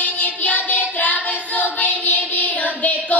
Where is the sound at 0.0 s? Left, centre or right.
Left.